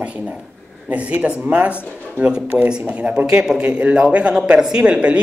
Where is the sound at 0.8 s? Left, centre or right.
Right.